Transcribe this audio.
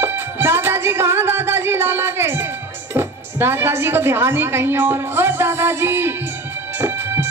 दादाजी कहाँ? दादाजी लाला के दादाजी को ध्यान ही कहीं और। ओ दादाजी।